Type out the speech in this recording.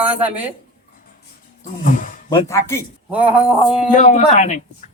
સામે. બંધ થાકી. હો હો હો. લ્યો, હવે નહીં.